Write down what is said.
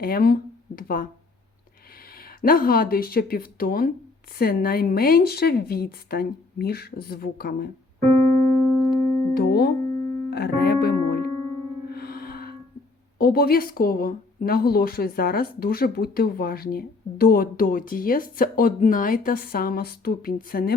М2. Нагадую, що півтон – це найменша відстань між звуками. До, ре бемоль. Обов'язково, наголошую зараз, дуже будьте уважні. До, до дієз – це одна й та сама ступінь, це не